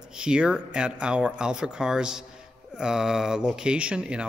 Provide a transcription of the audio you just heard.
Here at our Alpha Cars location in